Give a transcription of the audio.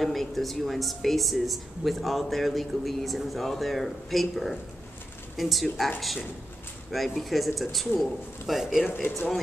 To make those UN spaces with all their legalese and with all their paper into action, right? Because it's a tool, but it's only